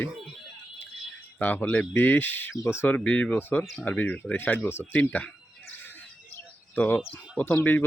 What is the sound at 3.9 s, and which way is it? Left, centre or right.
Speech, left.